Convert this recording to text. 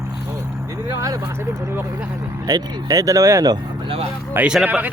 Oh, hindi nila ako alam, baka sabihin, puno ako inahan eh. Eh, dalawa yan, oh. Dalawa. Ay, isa lang pa.